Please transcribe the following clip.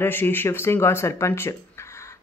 श्री शिव सिंह और सरपंच।